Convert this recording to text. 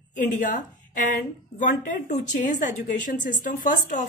India and wanted to change the education system. First of